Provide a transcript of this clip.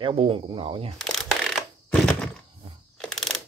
Kéo buông cũng nổ nha.